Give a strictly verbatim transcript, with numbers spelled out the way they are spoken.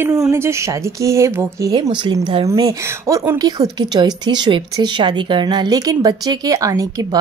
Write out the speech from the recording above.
उन्होंने जो शादी की है वो की है मुस्लिम धर्म में और उनकी खुद की चॉइस थी शोएब से शादी करना, लेकिन बच्चे के आने के बाद।